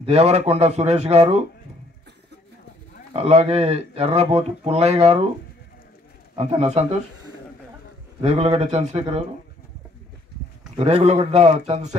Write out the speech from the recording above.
దేవరకొండ సురేష్ గారు, అలాగే ఎర్రబోతు పుల్లయ్య గారు, అంతేనా సంతోష్? రేగులగడ్డ చంద్రశేఖర్ గారు, రేగులగడ్డ చంద్రశేఖర్.